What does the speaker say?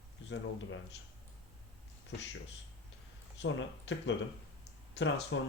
Güzel oldu bence. Fuşya olsun. Sonra tıkladım. Transform.